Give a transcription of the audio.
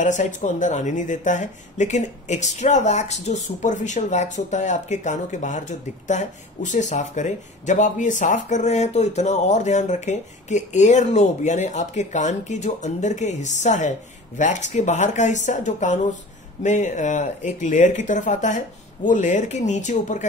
Parasites को अंदर आने नहीं देता है। लेकिन एक्स्ट्रा वैक्स जो सुपरफिशियल वैक्स होता है आपके कानों के बाहर जो दिखता है उसे साफ करें। जब आप ये साफ कर रहे हैं तो इतना और ध्यान रखें कि एयर लोब यानी आपके कान की जो अंदर के हिस्सा है, वैक्स के बाहर का हिस्सा जो कानों में एक लेयर की तरफ आता है, वो लेयर के नीचे ऊपर का।